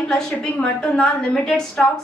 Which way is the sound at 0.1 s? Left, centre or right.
Centre.